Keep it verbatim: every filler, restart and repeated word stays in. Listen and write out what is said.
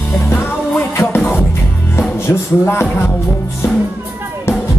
And I wake up quick, just like I want to.